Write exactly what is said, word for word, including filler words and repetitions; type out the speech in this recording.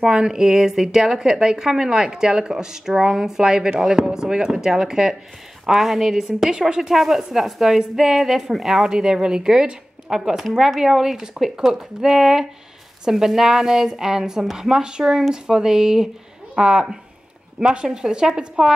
One is the delicate. They come in like delicate or strong flavored olive oil, so we got the delicate. I needed some dishwasher tablets, so that's those there. They're from Aldi, they're really good. I've got some ravioli, just quick cook there. Some bananas and some mushrooms for the uh, mushrooms for the shepherd's pie.